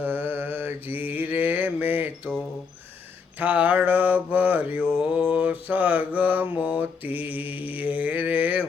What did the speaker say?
જીરે મેં તો થાળ ભર્યો સગ મોતીએ રે.